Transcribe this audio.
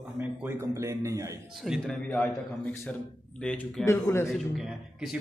हमें कोई कंप्लेन नहीं आई। जितने भी आज तक हम मिक्सर दे चुके हैं, बिल्कुल दे चुके हैं, किसी।